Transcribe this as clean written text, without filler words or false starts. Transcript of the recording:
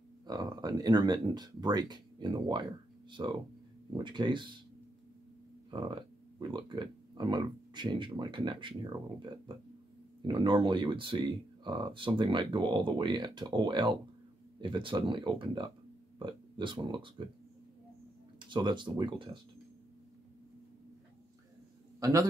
an intermittent break in the wire. So in which case, we look good. I might have changed my connection here a little bit, but you know, normally you would see something might go all the way to OL if it suddenly opened up, but this one looks good. So that's the wiggle test. Another